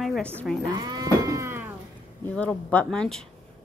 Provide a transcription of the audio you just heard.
My wrist right now. Wow. You little butt munch.